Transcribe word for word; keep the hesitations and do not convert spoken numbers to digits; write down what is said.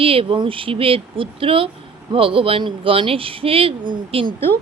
এবং শিবের পুত্র ভগবান গণেশের কিন্তু।